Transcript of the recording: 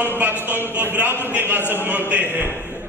पाकिस्तान को बराबर के गासिब मानते हैं।